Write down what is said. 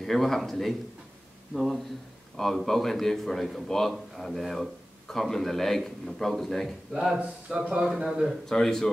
You hear what happened to Lee? No, what happened? Oh, we both went in for like a ball and I caught him in the leg and I broke his leg. Lads, stop talking down there. Sorry, sir.